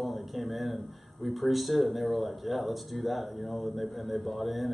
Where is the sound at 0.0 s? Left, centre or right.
Centre.